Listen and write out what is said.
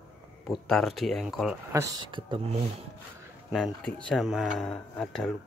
Putar di engkol as, ketemu nanti sama ada.